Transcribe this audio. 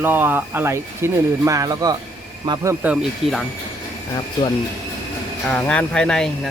รออะไรชิ้นอื่นๆมาแล้วก็มาเพิ่มเติมอีกทีหลัง นะครับส่วน งานภายในนะ